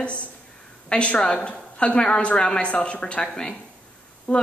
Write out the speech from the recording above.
I shrugged, hugged my arms around myself to protect me. Look.